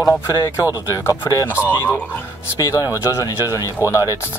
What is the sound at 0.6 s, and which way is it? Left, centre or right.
Speech, left.